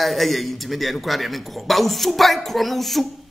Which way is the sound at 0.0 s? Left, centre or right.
Centre.